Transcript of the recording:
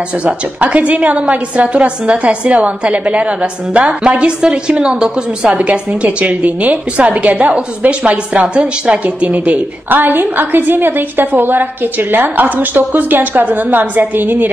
Söz açıb. Akademiyanın magistraturasında təhsil alan tələbələr arasında Magistr 2019 müsabiqəsinin keçirildiyini, müsabiqədə 35 magistrantın iştirak etdiyini deyib. Alim akademiyada ilk dəfə olaraq keçirilən 69 gənc qadının namizədliyinin.